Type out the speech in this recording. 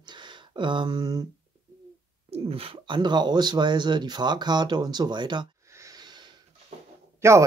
Andere Ausweise, die Fahrkarte und so weiter. Ja, aber